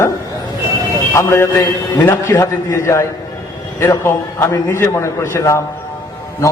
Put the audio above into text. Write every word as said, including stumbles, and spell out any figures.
আমরা যাতে মীনাক্ষীর হাতে দিয়ে যাই, এরকম আমি নিজে মনে করেছিলাম।